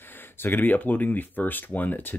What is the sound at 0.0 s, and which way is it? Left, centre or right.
Speech, left.